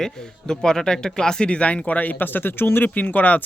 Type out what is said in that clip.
দোপাট্টাটা একটা classy design করা, এই পাশটাতে চুনরি প্রিন্ট করা আছে।